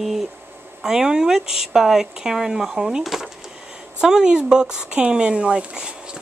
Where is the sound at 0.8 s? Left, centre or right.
Centre.